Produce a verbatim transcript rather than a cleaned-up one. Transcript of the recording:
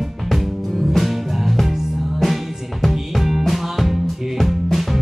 우리가 벌써 이제 이 관계.